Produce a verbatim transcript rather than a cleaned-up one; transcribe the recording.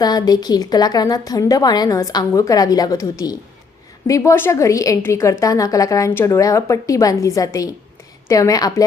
देखील कलाकारांना थंड पाण्यानंच आंघोळ करावी लागत होती. बिग बॉसच्या घरी एंट्री करताना कलाकारांच्या डोळ्यावर पट्टी बांधली जाते, त्यामुळे आपल्या.